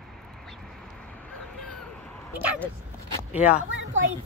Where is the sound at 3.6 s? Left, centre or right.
Right.